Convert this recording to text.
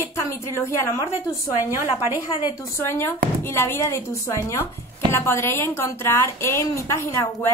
Está mi trilogía El amor de tus sueños, la pareja de tus sueños y la vida de tus sueños, que la podréis encontrar en mi página web.